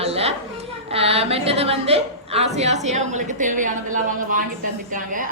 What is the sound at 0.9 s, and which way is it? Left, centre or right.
A woman's voice, centre.